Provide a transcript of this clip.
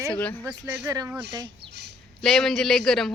सगळं. बसलंय, गरम होतंय. लय म्हणजे लय गरम.